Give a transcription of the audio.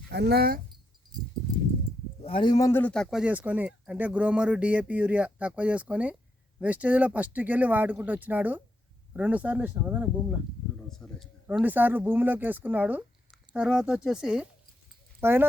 అన్న అడవి మందులు తక్కువ చేసుకొని, అంటే గ్రోమోర్, డిఏపి, యూరియా తక్కువ చేసుకొని వెస్టేజ్లో ఫస్ట్కి వెళ్ళి వాడుకుంటూ వచ్చినాడు. 2 సార్లు వేసినావు కదా భూమిలో? 2 సార్లు భూమిలోకి వేసుకున్నాడు. తర్వాత వచ్చేసి పైన.